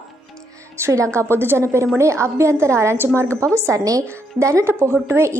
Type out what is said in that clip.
ශ්‍රී ලංකා පොදු ජන පෙරමුණේ අභ්‍යන්තර ආරංචි මාර්ග පවසන්නේ දැනට පොහොට්ටුවේ.